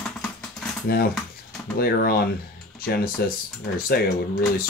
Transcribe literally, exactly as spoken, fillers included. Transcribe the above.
Now, later on, Genesis, or Sega would really